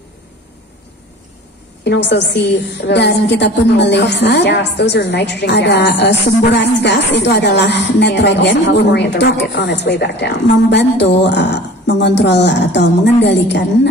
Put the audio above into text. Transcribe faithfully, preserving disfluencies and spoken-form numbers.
Dan kita pun melihat ada uh, semburan gas, itu adalah nitrogen untuk membantu uh, mengontrol atau mengendalikan.